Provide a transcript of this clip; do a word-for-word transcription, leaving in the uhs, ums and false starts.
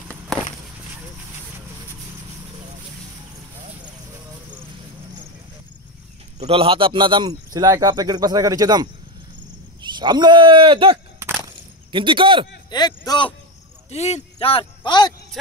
Total हाथ अपना दम सिलाई का पैकेट के पास रहेगा नीचे दम। सामने देख, गिनती कर। एक दो तीन चार पाँच।